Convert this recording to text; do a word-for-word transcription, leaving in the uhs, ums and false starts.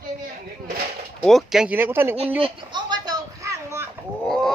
โอ้แกงขี้เหล็กท่านนี่อุ่นอยู่ โอ้ว่าเจ้าข้างหม้อ โอ้